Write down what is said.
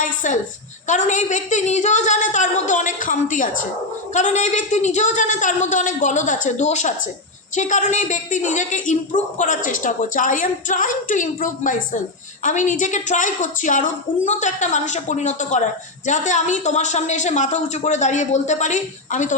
Myself. কারণ এই ব্যক্তি নিজেও জানে তার মধ্যে অনেক খামতি আছে, কারণ এই ব্যক্তি নিজেও জানে তার মধ্যে অনেক গলদ আছে, দোষ আছে। সে কারণে এই ব্যক্তি নিজেকে ইমপ্রুভ করার চেষ্টা করছে। I am trying to improve myself. আমি নিজেকে ট্রাই করছি আরও উন্নত একটা মানুষে পরিণত করার, যাতে আমি তোমার সামনে এসে মাথা উঁচু করে দাঁড়িয়ে বলতে পারি আমি।